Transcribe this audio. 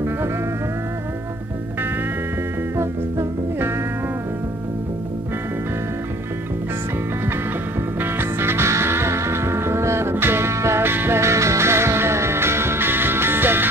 And I'm sick of playing over. Sick.